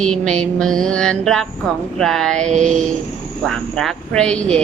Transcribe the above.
ไม่เหมือนรักของใคร ความรักพระเย